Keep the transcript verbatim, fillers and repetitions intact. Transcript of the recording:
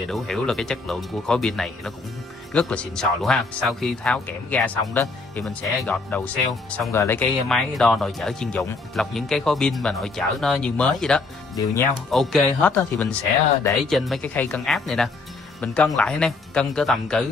Thì đủ hiểu là cái chất lượng của khối pin này nó cũng rất là xịn sò luôn ha. Sau khi tháo kẽm ra xong đó thì mình sẽ gọt đầu cell, xong rồi lấy cái máy đo nội trở chuyên dụng lọc những cái khối pin và nội trở nó như mới vậy đó, đều nhau ok hết đó, thì mình sẽ để trên mấy cái khay cân áp này nè, mình cân lại anh em, cân cỡ tầm cỡ.